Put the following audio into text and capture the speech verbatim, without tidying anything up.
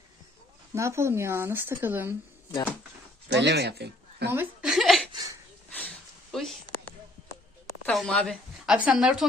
Ne yapalım ya? Nasıl takalım? Ya, böyle mi yapayım? Muhammed? Uy. Tamam abi. Abi sen Naruto.